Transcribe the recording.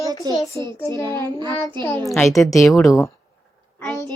చేసేస్తారని నాకు తెలియదు. అయితే దేవుడు. అయితే.